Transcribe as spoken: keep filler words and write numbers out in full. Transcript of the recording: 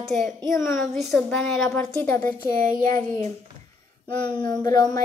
Io non ho visto bene la partita perché ieri non, non ve l'ho mai.